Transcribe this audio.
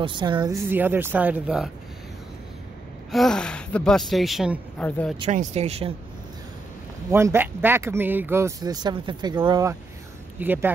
Center. This is the other side of the bus station or the train station. One back of me goes to the 7th and Figueroa. You get back.